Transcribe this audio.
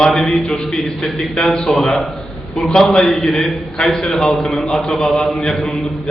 Manevi coşkuyu hissettikten sonra Furkan'la ilgili Kayseri halkının, akrabalarının.